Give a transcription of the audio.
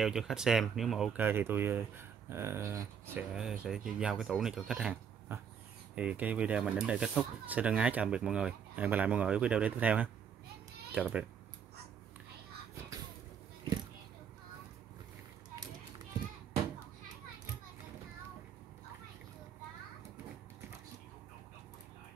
Cho khách xem, nếu mà ok thì tôi sẽ giao cái tủ này cho khách hàng. Thì cái video mình đến đây kết thúc. Xin thân ái chào tạm biệt mọi người, hẹn gặp lại mọi người ở video tiếp theo ha. Chào tạm biệt.